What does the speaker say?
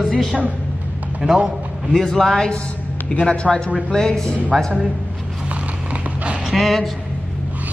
Position, you know, knee slice. You're gonna try to replace. Vai, Sandrinho. Change.